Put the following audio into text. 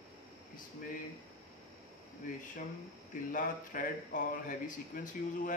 इसमें रेशम, तिल्ला, थ्रेड और heavy sequence use हुआ है।